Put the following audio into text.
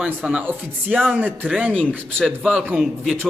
Państwa na oficjalny trening przed walką wieczoru.